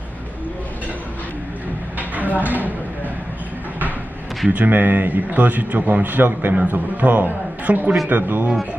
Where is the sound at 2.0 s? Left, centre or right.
Right.